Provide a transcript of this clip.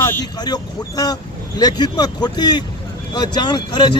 અધિકારીઓ ખોટા લેખિતમાં ખોટી જાણ કરે છે.